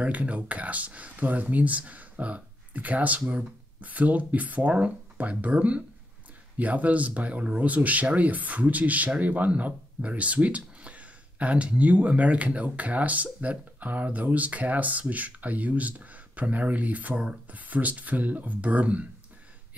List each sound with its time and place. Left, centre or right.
0.0 s speech: right
17.2 s speech: right
17.6 s speech: right